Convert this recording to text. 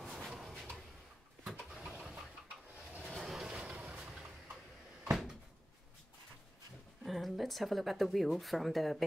And let's have a look at the view from the